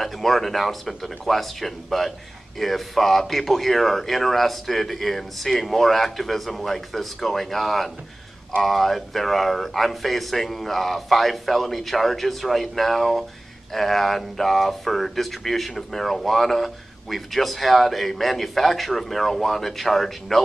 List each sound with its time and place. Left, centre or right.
0.0 s speech: centre